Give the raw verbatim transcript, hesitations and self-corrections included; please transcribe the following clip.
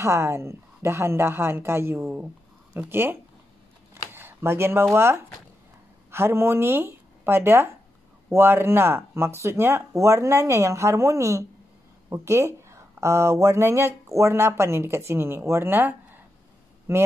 Dahan, dahan-dahan kayu. Okey. Bahagian bawah, harmoni pada warna. Maksudnya warnanya yang harmoni. Okey. Uh, warnanya warna apa ni dekat sini ni? Warna.